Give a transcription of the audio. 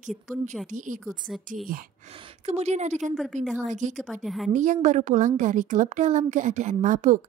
Kit pun jadi ikut sedih. Kemudian adegan berpindah lagi kepada Hani yang baru pulang dari klub dalam keadaan mabuk.